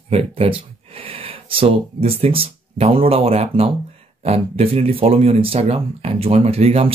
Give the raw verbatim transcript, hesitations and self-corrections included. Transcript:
Right, that's why. So these things, download our app now and definitely follow me on Instagram and join my Telegram.